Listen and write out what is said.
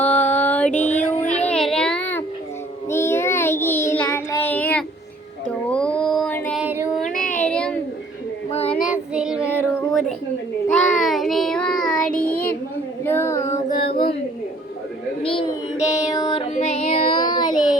പാടിയുയരാം നിറകിലലയാം തോണരുണരും മനസ്സിൽ വെറുതെ താനെ വാടിയൻ ലോകവും നിന്റെ ഓർമ്മയാലേ.